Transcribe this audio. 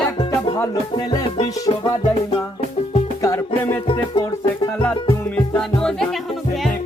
একটা ভালো ছেলে বিশ্ব বাদাইমা, কার প্রেমেতে পড়ছে খালা তুমি জানো না। ছেলে।